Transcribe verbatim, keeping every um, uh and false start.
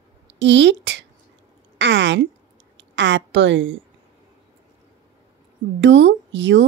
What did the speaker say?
Eat an apple. Do you.